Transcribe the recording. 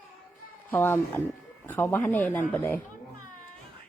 เพราะว่าอันเขาบ่ทันได้นั่นไปเลย